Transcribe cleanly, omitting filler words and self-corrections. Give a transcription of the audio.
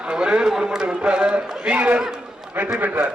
ஒரே ஒரு மட்டும் விட்டுறாத. வீரர் வெற்றி பெற்றார்.